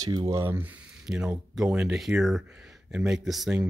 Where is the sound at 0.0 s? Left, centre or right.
Right.